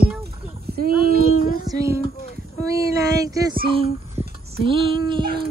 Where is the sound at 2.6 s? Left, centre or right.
Centre.